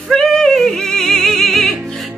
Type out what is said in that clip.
Free.